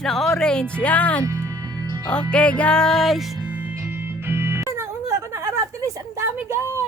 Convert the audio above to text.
Na orange, yan. Okay, guys. Nangunguha ko ng aratilis. Ang dami, guys.